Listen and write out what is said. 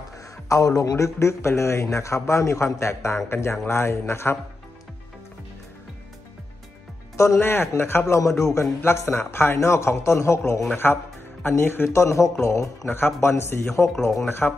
เอาลงลึกๆไปเลยนะครับ ว่ามีความแตกต่างกันอย่างไรนะครับ ต้นแรกนะครับเรามาดูกันลักษณะภายนอกของต้นฮกหลงนะครับ อันนี้คือต้นฮกหลงนะครับบอนสีฮกหลงนะครับ